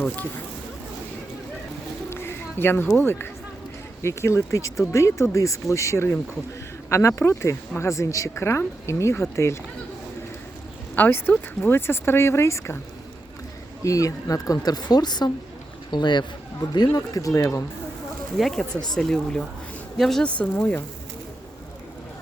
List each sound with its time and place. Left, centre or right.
2.0 s a sound: left
3.0 s speech: left
10.9 s speech: left
13.8 s a man's voice: left
18.3 s speech: centre